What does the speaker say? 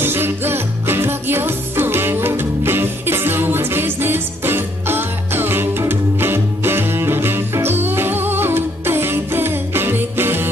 Sugar, unplug your phone. It's no one's business but our own. Ooh, baby, make me.